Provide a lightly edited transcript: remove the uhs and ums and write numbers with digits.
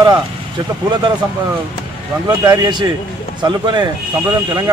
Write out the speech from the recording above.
చెట్ల పూల ధర రంగులను తయారు చేసి చల్లుకునే సంప్రదాయం తెలంగాణ.